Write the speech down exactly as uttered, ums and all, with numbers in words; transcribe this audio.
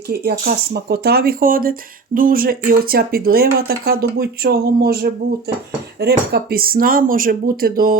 Яка смакота виходить дуже, і оця підлива така до будь-чого може бути. Рибка пісна може бути до.